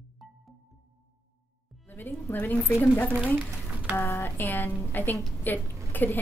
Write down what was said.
Limiting freedom, definitely. And I think it could